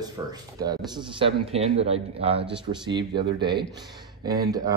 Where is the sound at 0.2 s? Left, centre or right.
Centre.